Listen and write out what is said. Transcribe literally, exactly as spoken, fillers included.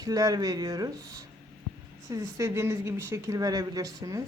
Şekiller veriyoruz. Siz istediğiniz gibi şekil verebilirsiniz.